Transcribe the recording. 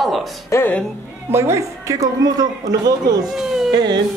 Carlos. And my wife, Keiko Okumoto, on the vocals. And